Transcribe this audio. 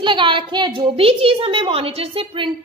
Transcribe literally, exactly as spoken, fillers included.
लगा रखे हैं, जो भी चीज हमें मॉनिटर से प्रिंट।